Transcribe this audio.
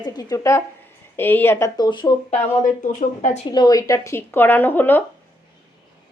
কিছুটা। এই একটা তোষকটা, আমাদের তোষকটা ছিল, ওইটা ঠিক করানো হলো।